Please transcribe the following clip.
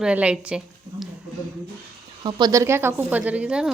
लाईटचे. हो, पदर घ्या काकू, पदर घ्या ना.